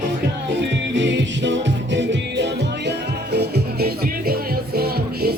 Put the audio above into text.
Кохати вічно, ти мрія моя, ти зірка ясна, що.